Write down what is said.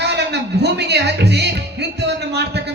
ಕಾಲನ್ನ ಭೂಮಿಗೆ ಹಚ್ಚಿ ಯುದ್ಧವನ್ನು ಮಾಡ್ತಕ್ಕಂಥ.